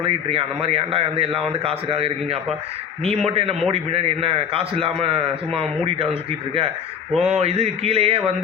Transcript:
இருக்கேன். அந்த மாதிரி ஏன்டா வந்து எல்லாம் வந்து காசுக்காக இருக்கீங்க? அப்போ நீ மட்டும் என்ன மோடி பின்னாடி என்ன காசு இல்லாமல் சும்மா மூடிட்டு வந்து சுற்றிட்டு இருக்க? ஓ, இதுக்கு கீழேயே வந்து.